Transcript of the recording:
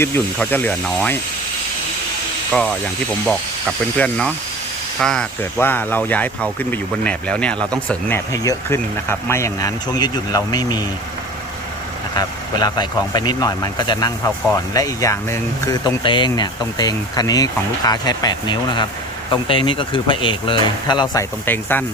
ยืดหยุ่นเขาจะเหลือน้อย ก็อย่างที่ผมบอกกับเพื่อนๆเนาะ ถ้าเกิดว่าเราย้ายเพลาขึ้นไปอยู่บนแหนบแล้วเนี่ยเราต้องเสริมแหนบให้เยอะขึ้นนะครับ ไม่อย่างนั้นช่วงยืดหยุ่นเราไม่มี นะครับ เวลาใส่ของไปนิดหน่อยมันก็จะนั่งเพลาก่อน และอีกอย่างหนึ่งคือตรงเตงเนี่ยตรงเตงคันนี้ของลูกค้าใช้ 8 นิ้วนะครับ ตรงเตงนี่ก็คือพระเอกเลย ถ้าเราใส่ตรงเตงสั้น